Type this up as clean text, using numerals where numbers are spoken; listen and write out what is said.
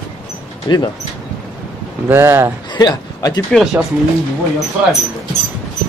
Видно? Да. А теперь сейчас мы его и отправим.